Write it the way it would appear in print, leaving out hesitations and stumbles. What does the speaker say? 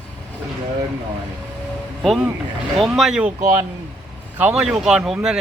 เดินหน่อย ผมมาอยู่ก่อน เขามาอยู่ก่อนผมนะ